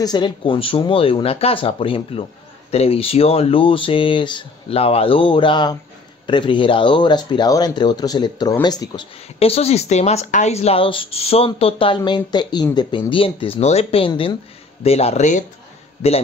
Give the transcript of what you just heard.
Ser el consumo de una casa, por ejemplo, televisión, luces, lavadora, refrigeradora, aspiradora, entre otros electrodomésticos. Estos sistemas aislados son totalmente independientes, no dependen de la red de la